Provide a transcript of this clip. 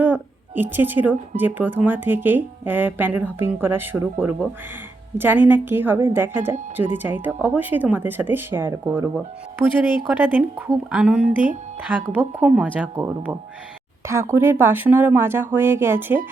ইচ্ছে ছিল যে প্রথমা থেকেই প্যান্ডেল হপিং করা শুরু করব। জানি না কি হবে, দেখা যাক। যদি চাই তো অবশ্যই তোমাদের সাথে শেয়ার করব। পুজোর এই কটা দিন খুব আনন্দে থাকবো, খুব মজা করব। ঠাকুরের বাসন আরও মাজা হয়ে গেছে।